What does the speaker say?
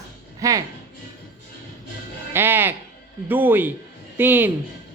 হ্যাঁ, 1 2 3।